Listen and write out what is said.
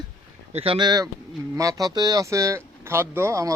এখানে মাথাতে আছে খাদ্য।